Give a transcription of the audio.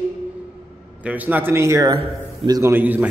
There's nothing in here. I'm just gonna use my